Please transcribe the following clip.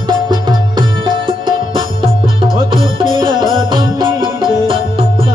ओ दुखड़ा गमी।